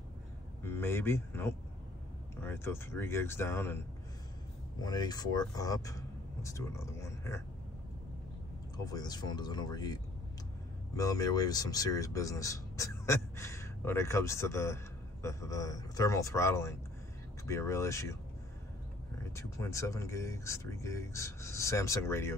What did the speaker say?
Maybe. Nope. All right, throw 3 gigs down and 184 up. Let's do another one here. Hopefully this phone doesn't overheat. Millimeter wave is some serious business when it comes to the thermal throttling. Could be a real issue. All right, 2.7 gigs, 3 gigs. Samsung radio.